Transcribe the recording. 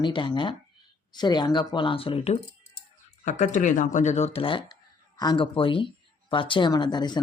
பண்ணிட்டாங்க. சரி அங்கே போகலான்னு சொல்லிட்டு பக்கத்துலேயே தான் கொஞ்சம் தூரத்தில் அங்கே போய் பச்சையம்மனை தரிசனம்.